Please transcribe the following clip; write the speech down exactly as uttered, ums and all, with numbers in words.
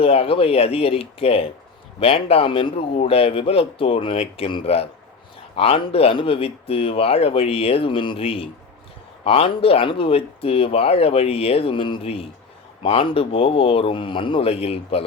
அகவை அதிகரிக்க வேண்டாம் என்று கூட விபலத்தோர் நினைக்கின்றார். ஆண்டு அனுபவித்து வாழ வழி ஏதுமின்றி ஆண்டு அனுபவித்து வாழ வழி ஏதுமின்றி மாண்டு போவோரும் மண்ணுலகில் பலர்.